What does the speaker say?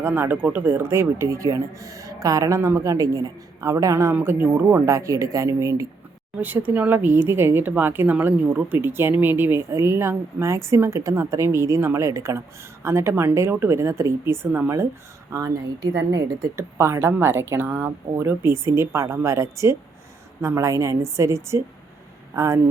നടുക്കോട്ട് വെറുതെ വിട്ടിരിക്കുകയാണ്. കാരണം നമുക്ക് കണ്ട് ഇങ്ങനെ അവിടെയാണ് നമുക്ക് ഞുറു ഉണ്ടാക്കിയെടുക്കാനും വേണ്ടി. ആവശ്യത്തിനുള്ള വീതി കഴിഞ്ഞിട്ട് ബാക്കി നമ്മൾ ഞുറു പിടിക്കാനും വേണ്ടി എല്ലാം മാക്സിമം കിട്ടുന്ന അത്രയും വീതി നമ്മൾ എടുക്കണം. എന്നിട്ട് മണ്ടയിലോട്ട് വരുന്ന 3 പീസ് നമ്മൾ ആ നൈറ്റി തന്നെ എടുത്തിട്ട് പടം വരയ്ക്കണം. ആ ഓരോ പീസിന്റെയും പടം വരച്ച് നമ്മളതിനനുസരിച്ച്.